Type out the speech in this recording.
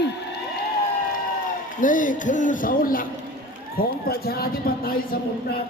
นี่คือเสาหลัก ของประชาธิปไตยสมุทรปรา